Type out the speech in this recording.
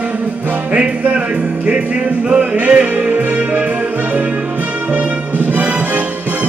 Ain't that a kick in the head?